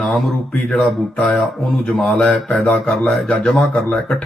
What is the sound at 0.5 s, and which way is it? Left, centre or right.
Speech, left.